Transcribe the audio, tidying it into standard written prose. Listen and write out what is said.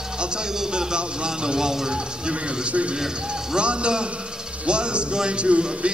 I'll tell you a little bit about Rhonda while we're giving her the treatment here. Rhonda was going to be